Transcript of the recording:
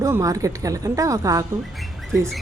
మార్కెట్కి వెళ్ళకుండా ఒక ఆకు తీసుకు.